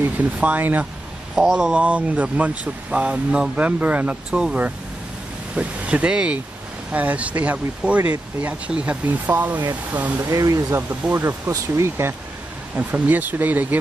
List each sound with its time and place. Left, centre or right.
0.0 s speech: right
1.4 s speech: centre
10.3 s speech: right
10.8 s speech: right
11.2 s speech: right
12.7 s speech: right